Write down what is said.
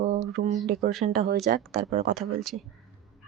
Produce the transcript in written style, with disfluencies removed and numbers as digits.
Room ডেকোরেশনটা হয়ে যাক, তারপরে কথা বলছি।